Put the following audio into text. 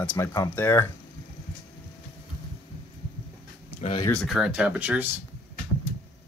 That's my pump there. Here's the current temperatures.